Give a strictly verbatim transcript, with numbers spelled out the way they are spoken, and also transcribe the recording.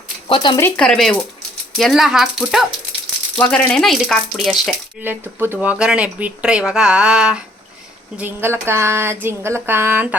ಕೊತ್ತಂಬರಿ, ಕರಿಬೇವು ಎಲ್ಲ ಹಾಕ್ಬಿಟ್ಟು ಒಗ್ಗರಣೆನ ಇದಕ್ಕೆ ಹಾಕ್ಬಿಡಿ ಅಷ್ಟೇ. ಒಳ್ಳೆ ತುಪ್ಪದ ಒಗ್ಗರಣೆ ಬಿಟ್ಟರೆ ಇವಾಗ ಜಿಂಗಲಕ ಜಿಂಗಲಕ ಅಂತ.